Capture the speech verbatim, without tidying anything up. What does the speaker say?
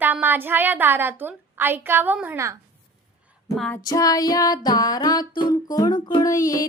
माझ्या या दारातून ऐकावं म्हणा. माझ्या या दारातून कोण कोण.